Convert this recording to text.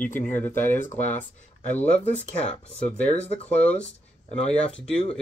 You can hear that that is glass. I love this cap. So there's the closed, and all you have to do